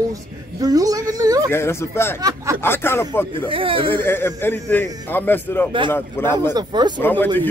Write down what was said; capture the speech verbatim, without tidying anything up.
Do you live in New York? Yeah, that's a fact. I kind of fucked it up. Yeah. If, any, if anything, I messed it up when I when I let, was the first one to when I went to leave.